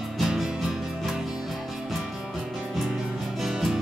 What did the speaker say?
(no speech)